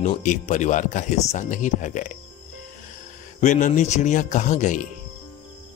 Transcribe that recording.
एक परिवार का हिस्सा नहीं रह गए। वे नन्ही चिड़िया कहाँ गईं?